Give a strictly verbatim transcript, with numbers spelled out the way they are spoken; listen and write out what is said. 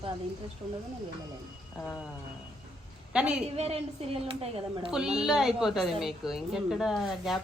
అది ఇంట్రెస్ట్ ఉండదు, నేను వెళ్ళలేను. ఆ. కానీ ఇవే రెండు సీరియల్ ఉంటాయి కదా మేడం. ఫుల్ అయిపోతుంది మీకు, ఇంకెక్కడ గ్యాప్.